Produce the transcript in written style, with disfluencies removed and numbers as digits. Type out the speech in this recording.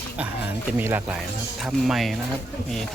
อาหารจะมีหลากหลายนะครับทำใหม่นะครับมี